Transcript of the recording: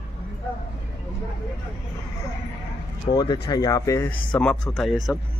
बहुत अच्छा यहाँ पे समाप्त होता है ये सब।